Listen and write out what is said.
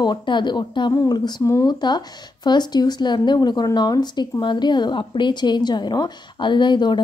ஒட்டாது. ஒட்டாமல் உங்களுக்கு ஸ்மூத்தாக ஃபர்ஸ்ட் யூஸ்லேருந்தே உங்களுக்கு ஒரு நான்ஸ்டிக் மாதிரி அது அப்படியே சேஞ்ச் ஆயிரும். அதுதான் இதோட.